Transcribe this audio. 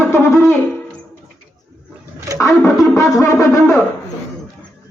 मजुरी आणि प्रति 5,000 रुपये दंड.